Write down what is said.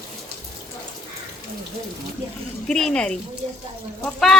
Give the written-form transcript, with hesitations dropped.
Greenery. પપ્પા.